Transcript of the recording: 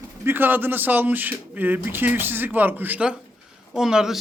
Bir kanadını salmış, bir keyifsizlik var kuşta. Onlar da